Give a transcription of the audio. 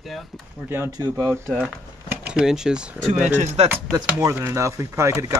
We're down to about 2 inches. 2 inches. That's more than enough. We probably could have got.